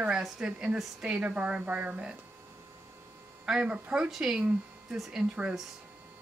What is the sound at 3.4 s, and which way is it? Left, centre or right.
Speech, centre.